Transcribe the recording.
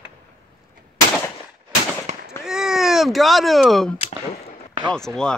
Damn, got him! That was a luck.